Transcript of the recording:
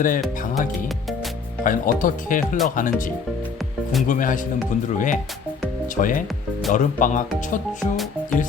방학이 과연 어떻게 흘러가는지 궁금해 하시는 분들을 위해 저의 여름방학 첫 주.